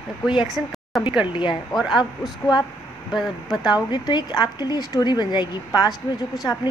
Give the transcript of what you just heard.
कोई action complete कर लिया है और अब उसको आप बताओगे तो एक आपके लिए स्टोरी बन जाएगी। पास्ट में जो कुछ आपने।